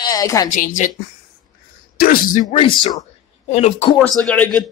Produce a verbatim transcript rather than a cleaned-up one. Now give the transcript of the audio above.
I kind of changed it. This is Eraser, and of course I gotta get.